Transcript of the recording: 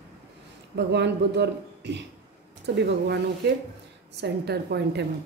भगवान बुद्ध और सभी भगवानों के सेंटर पॉइंट है वहाँ।